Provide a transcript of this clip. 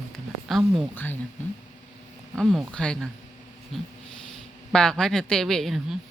เอาหมูกใครนะ เอาหมูกใครนะ ปากไผเนี่ยเตะเวะอยู่นะ